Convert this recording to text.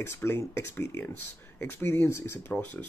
Explain experience. Experience is a process.